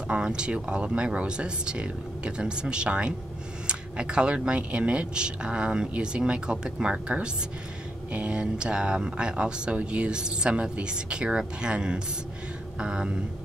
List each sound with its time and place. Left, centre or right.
0.1 s speech: centre